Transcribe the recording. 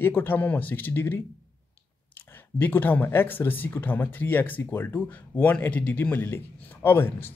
ए को ठाउँमा म 60 डिग्री, बी को ठाउँमा एक्स र सी को ठाउँमा 3x equal to 180 degree मैले लेखेँ। अब हेर्नुहोस्।